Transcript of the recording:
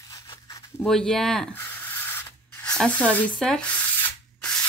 Voy a suavizar.